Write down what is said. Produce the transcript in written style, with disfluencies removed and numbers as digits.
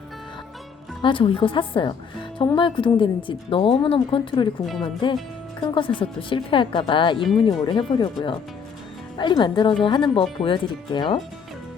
아, 저 이거 샀어요. 정말 구동되는지 너무너무 컨트롤이 궁금한데 큰 거 사서 또 실패할까봐 입문용으로 해보려고요. 빨리 만들어서 하는 법 보여드릴게요.